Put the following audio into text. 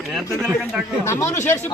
ನಮ್ಮನ್ನು ಸೇರಿಸಿ.